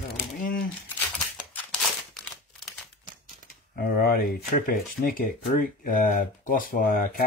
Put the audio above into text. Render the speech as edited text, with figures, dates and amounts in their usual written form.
In. Alrighty, Tripitch, Nickit, Groot, Glossfire,